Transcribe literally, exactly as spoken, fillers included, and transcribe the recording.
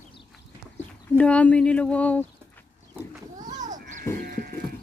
Dami nila, wow.